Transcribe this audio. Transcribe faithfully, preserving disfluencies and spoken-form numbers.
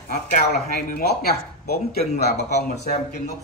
Đó, cao là hai mươi mốt nha. Bốn chân là bà con mình xem chân ốc.